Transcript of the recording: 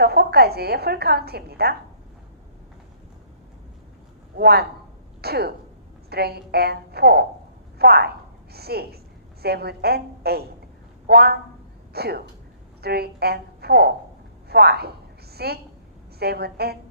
4까지 full count입니다. 1, 2, 3 and 4, 5, 6, 7 and 8. 1, 2, 3 and 4, 5, 6, 7 and